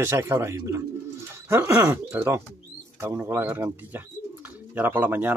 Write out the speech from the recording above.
Esa es que ahora hembra. Perdón, está uno con la gargantilla. Y ahora por la mañana.